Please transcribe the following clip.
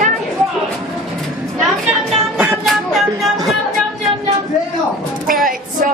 Nom, nom, nom, nom, nom, nom, nom, nom, nom, nom, nom. All right, so.